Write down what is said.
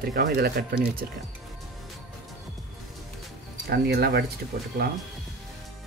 கத்திரிக்காவும் இதில் கட் பண்ணி வச்சுருக்கேன். தண்ணியெல்லாம் வடிச்சிட்டு போட்டுக்கலாம்.